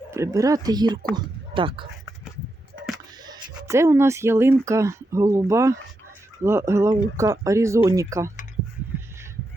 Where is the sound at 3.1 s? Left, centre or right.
Centre.